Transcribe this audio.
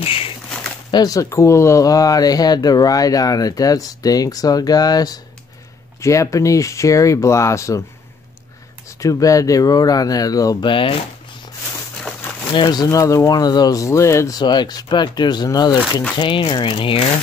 That's a cool little, oh, they had to ride on it. That stinks, huh, guys? Japanese cherry blossom. It's too bad they wrote on that little bag. There's another one of those lids, so I expect there's another container in here.